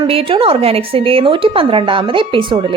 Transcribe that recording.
ബീറ്റൂൺ ഓർഗാനിക്സിന്റെ 112-ാമത് എപ്പിസോഡിലേക്ക്.